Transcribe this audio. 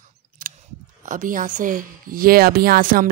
अभी यहाँ से हम।